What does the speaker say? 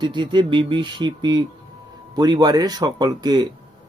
তিথিতে বিবিসিপি পরিবারের সকলকে।